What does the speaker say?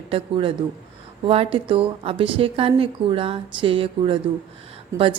పెట్టకూడదు. వాటితో అభిషేకాన్ని కూడా చేయకూడదు.